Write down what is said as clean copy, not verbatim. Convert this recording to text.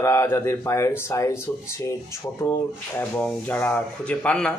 যাদের পায়ের সাইজ হচ্ছে ছোট এবং যারা খুঁজে পান না।